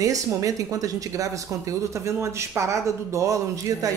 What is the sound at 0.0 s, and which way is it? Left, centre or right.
A woman's voice, right.